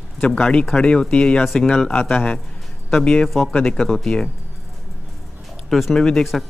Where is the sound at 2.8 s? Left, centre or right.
Centre.